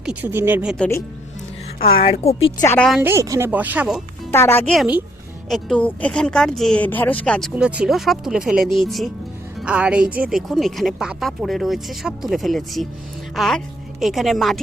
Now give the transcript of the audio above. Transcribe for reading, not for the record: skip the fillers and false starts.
কিছুদিনের ভেতরে। আর কপির চারা আনলে এখানে বসাবো। তার আগে আমি একটু এখানকার যে ঢেঁড়স গাছগুলো ছিল সব তুলে ফেলে দিয়েছি। আর এই যে দেখুন এখানে পাতা পড়ে রয়েছে, সব তুলে ফেলেছি। আর এখানে মাটি।